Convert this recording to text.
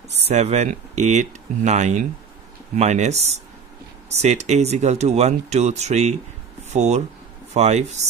7, 8, 9 minus set A is equal to 1, 2, 3, 4, 5,